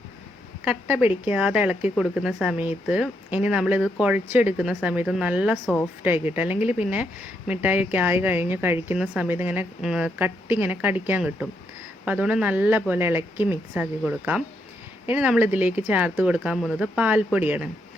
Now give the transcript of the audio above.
കട്ട പിടിക്കാതെ ഇളക്കി കൊടുക്കുന്ന സമയത്ത് ഇനി നമ്മളിത് കുഴച്ചെടുക്കുന്ന സമയത്ത് നല്ല സോഫ്റ്റായി കിട്ടും. അല്ലെങ്കിൽ പിന്നെ മിഠായിയൊക്കെ ആയി കഴിഞ്ഞ് കഴിക്കുന്ന സമയത്ത് ഇങ്ങനെ കട്ടിങ്ങനെ കടിക്കാൻ കിട്ടും. അപ്പോൾ അതുകൊണ്ട് നല്ല പോലെ ഇളക്കി മിക്സാക്കി കൊടുക്കാം. ഇനി നമ്മളിതിലേക്ക് ചേർത്ത് കൊടുക്കാൻ പോകുന്നത് പാൽപ്പൊടിയാണ്.